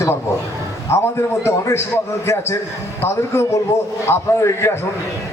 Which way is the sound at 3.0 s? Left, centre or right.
Left.